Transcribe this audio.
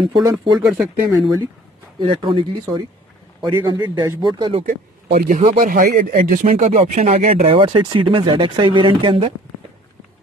Unfold और fold कर सकते हैं manually, electronically sorry. और ये कंप्लीट डैशबोर्ड का लुक है। और यहाँ पर हाइट एडजस्टमेंट का भी ऑप्शन आ गया है driver side seat में ZXi variant के अंदर।